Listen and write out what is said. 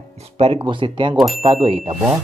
Espero que você tenha gostado aí, tá bom?